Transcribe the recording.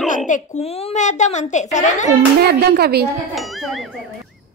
అంతే, కుమ్మేద్దాం అంతే, సరేనా? కుమ్మేద్దాం కవి.